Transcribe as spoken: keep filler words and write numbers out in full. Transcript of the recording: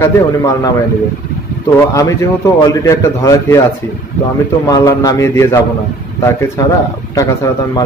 দিয়ে উনি মাল নামায় নেবে। তো আমি যেহেতু অলরেডি একটা ধরা খেয়ে আছি, তো আমি তো মাল আর নামিয়ে দিয়ে যাব না, তাকে ছাড়া, টাকা ছাড়া তো আমি মাল।